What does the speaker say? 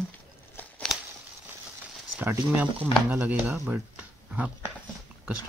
Starting में आपको महंगा लगेगा, बट आप।